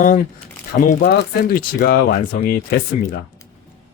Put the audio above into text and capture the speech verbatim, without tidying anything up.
단호박 샌드위치가 완성이 됐습니다.